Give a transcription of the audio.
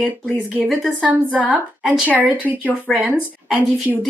Please give it a thumbs up and share it with your friends. And if you